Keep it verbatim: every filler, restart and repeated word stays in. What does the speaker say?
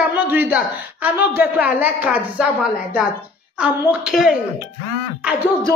I'm not doing that. I not get where I like her, I deserve her like that. I'm okay. I just don't.